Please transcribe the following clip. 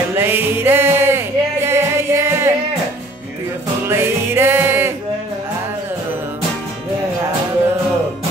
Lady, yeah, yeah, beautiful lady, I love, I love.